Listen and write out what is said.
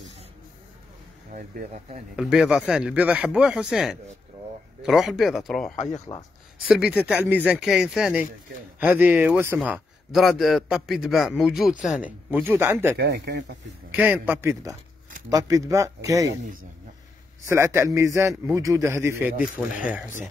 هاي البيضة ثاني. البيضة ثاني، البيضة يحبوها حسين. تروح البيضة تروح، هيا خلاص. السربيته تاع الميزان كاين ثاني. هذه واسمها drap tapis de bain موجود ثاني، موجود عندك؟ كاين tapis de bain. كاين tapis de bain، tapis de bain كاين. السلعة تاع الميزان موجودة، هذه فيها défaut نحيها حسين.